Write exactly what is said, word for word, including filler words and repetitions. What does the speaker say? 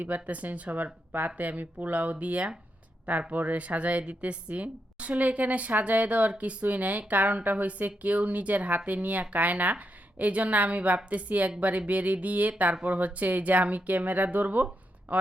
পারতেছেন সবার পাতে আমি পোলাও দিয়া তারপরে সাজায় দিতেছি। আসলে এখানে সাজায় দেওয়ার কিছুই নাই, কারণটা হয়েছে কেউ নিজের হাতে নিয়ে খায় না, এই জন্য আমি ভাবতেছি একবারে বেরিয়ে দিয়ে তারপর হচ্ছে এই যে আমি ক্যামেরা ধরবো।